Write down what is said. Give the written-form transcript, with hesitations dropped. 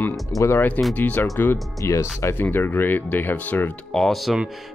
Whether I think these are good, yes, I think they're great. They have served awesome.